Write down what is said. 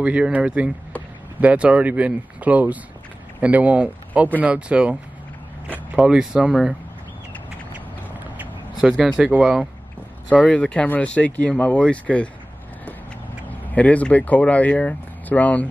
Over here and everything, that's already been closed, and they won't open up till probably summer. So it's gonna take a while. Sorry if the camera is shaky in my voice, because it is a bit cold out here. It's around